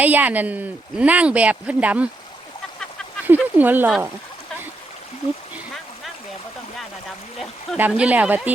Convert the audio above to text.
ย่านนั่นนางแบบเพิ่นดำ หัวหล่อ นั่งแบบบ่ต้องย่านละดำอยู่แล้ว ดำอยู่แล้วว่าติ